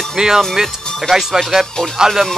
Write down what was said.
Mir, mit der Geistweit Rap und allem.